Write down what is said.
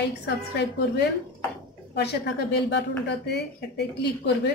Like subscribe করবেন, পাশে থাকা বেল বাটনটাতে একটা ক্লিক করবেন।